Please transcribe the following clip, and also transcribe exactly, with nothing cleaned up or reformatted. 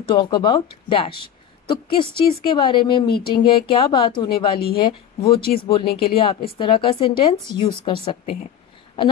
Talk about dash. तो किस चीज़ के बारे में मीटिंग है, क्या बात होने वाली है, वो चीज़ बोलने के लिए आप इस तरह का सेंटेंस यूज़ कर सकते हैं।